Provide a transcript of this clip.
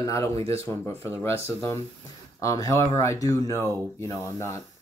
Not only this one, but for the rest of them. However, I do know, you know, I'm not